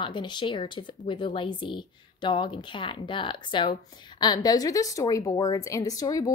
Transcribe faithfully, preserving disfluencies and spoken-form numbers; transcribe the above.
Gonna share to the, with the lazy dog and cat and duck. So um, those are the storyboards, and the storyboard.